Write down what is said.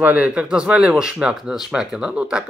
Как назвали его Шмякина, ну так.